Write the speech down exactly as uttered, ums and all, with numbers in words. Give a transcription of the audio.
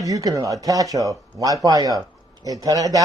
You can attach a Wi-Fi uh, antenna adapter.